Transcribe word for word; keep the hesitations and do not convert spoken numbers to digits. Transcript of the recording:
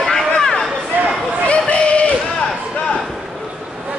Сюда, сюда.